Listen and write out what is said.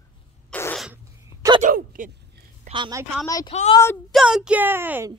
Hadouken! Kame Kame Hadouken!